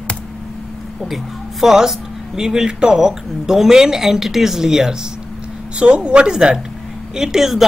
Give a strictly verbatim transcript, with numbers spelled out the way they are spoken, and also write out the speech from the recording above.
Okay, first we will talk domain entities layers. So what is that? It is the